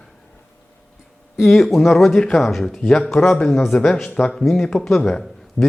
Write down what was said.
І у народі кажуть, як корабель називеш, так він і попливе.